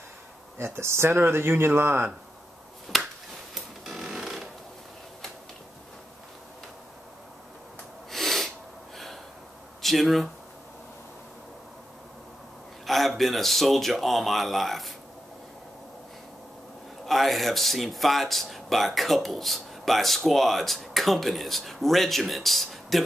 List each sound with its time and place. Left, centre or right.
0.7 s speech: right
2.9 s finger snapping: centre
3.5 s a sound: centre
8.1 s snort: centre
8.9 s gasp: centre
9.8 s speech: centre
12.8 s speech: centre
17.0 s speech: centre